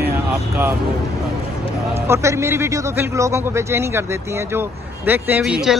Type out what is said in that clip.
आपका वो। और फिर मेरी वीडियो तो फिर लोगों को बेचैनी कर देती हैं जो देखते हैं भी।